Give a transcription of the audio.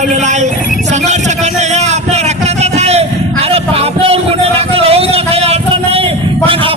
लावलेला आहे. संघर्ष करणे हे आपल्या रक्तातच आहे. अरे, आपल्यावर गुन्हे दाखल होऊ द्या, काही अडचण नाही, पण.